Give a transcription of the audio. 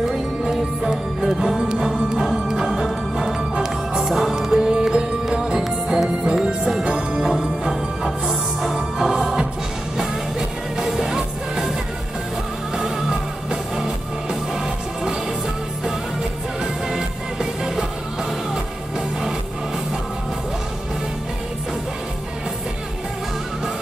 Me from the blue. Sunbathing on its dead frozen leaves.